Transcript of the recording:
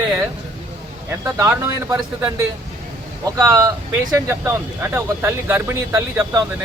ఎంత దారుణమైన పరిస్థితి అండి. ఒక పేషెంట్ చెప్తా ఉంది, అంటే ఒక తల్లి, గర్భిణీ తల్లి చెప్తా ఉంది.